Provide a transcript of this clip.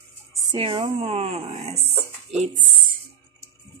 Si Romos. It's